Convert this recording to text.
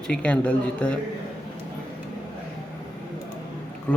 ची कॅन्डल जिथं.